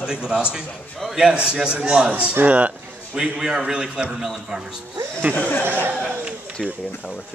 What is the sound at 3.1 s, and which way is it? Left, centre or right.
A man's voice, centre.